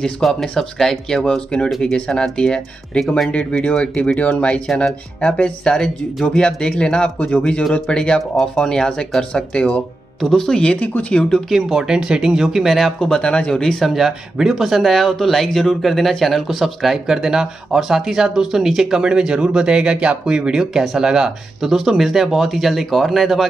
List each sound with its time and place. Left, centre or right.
0.2 s speech: centre
1.2 s speech: centre
10.2 s speech: centre
10.6 s speech: left
11.5 s speech: centre
13.0 s speech: centre
13.8 s speech: centre